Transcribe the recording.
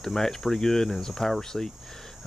The mat's pretty good and it's a power seat.